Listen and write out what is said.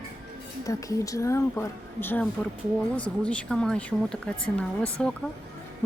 Такий джемпер, джемпер поло з гузичками. А чому така ціна висока?